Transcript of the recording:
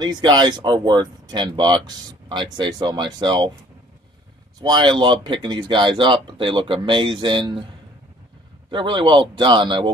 These guys are worth 10 bucks. I'd say so myself. That's why I love picking these guys up. They look amazing. They're really well done, I will